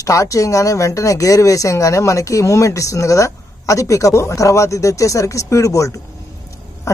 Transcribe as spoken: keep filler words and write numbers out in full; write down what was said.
Start చేయగానే వెంటనే gear వేసేయంగానే మనకి మూమెంట్ ఇస్తుంది కదా, అది పికప్. తర్వాత ఇది వచ్చేసరికి స్పీడ్ బోల్ట్.